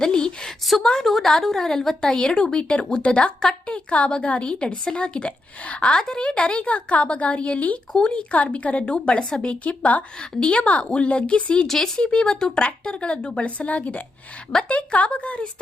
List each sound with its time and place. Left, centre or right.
0.0 s a sound: centre
0.9 s a woman's voice: centre; by 7.8 s left
7.9 s speech: centre
8.5 s a woman's voice: left
11.6 s a woman's voice: centre